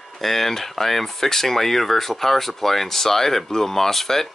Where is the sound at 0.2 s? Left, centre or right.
Centre.